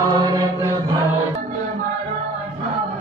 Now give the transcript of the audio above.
Bharat.